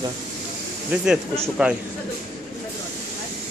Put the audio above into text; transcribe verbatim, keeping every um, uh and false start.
Да. Розетку шукай.